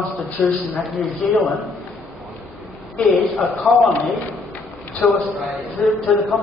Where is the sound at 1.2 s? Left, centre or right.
Centre.